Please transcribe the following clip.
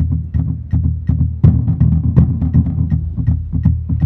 (no speech)